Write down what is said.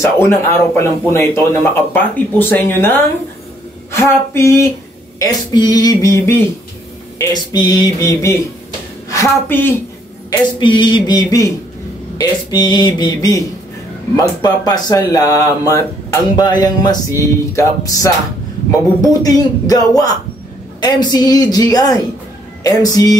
Sa unang araw pa lang po na ito na makabati po sa inyo ng Happy SPBB, SPBB, Happy SPBB, SPBB. Magpapasalamat ang bayang masikap sa mabubuting gawa. MCGI, MC.